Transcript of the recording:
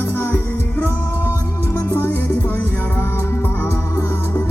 ไง ร้อนเหมันไฟที่ไม่รามป่า